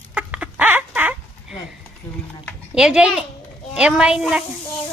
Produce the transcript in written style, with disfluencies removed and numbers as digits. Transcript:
એ જઈને એ માઈન નાખ.